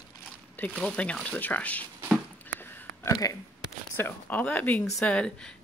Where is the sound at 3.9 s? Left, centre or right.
Left.